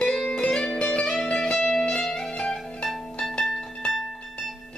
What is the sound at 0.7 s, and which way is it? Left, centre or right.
Music, centre.